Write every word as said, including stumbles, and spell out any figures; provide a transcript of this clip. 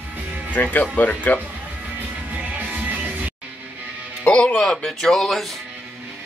Drink up, Buttercup. Hola, bitcholas.